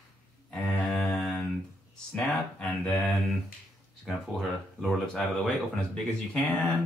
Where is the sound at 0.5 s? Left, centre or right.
Centre.